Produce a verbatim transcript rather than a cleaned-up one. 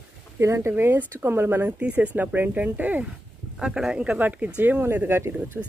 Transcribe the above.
ఇలాంటి వేస్ట్ కొమ్మలు మనం తీసేసినప్పుడు ఏంటంటే అక్కడ ఇంకా వాటికి జీవం లేదు కాబట్టి ఇదిగో చూసి.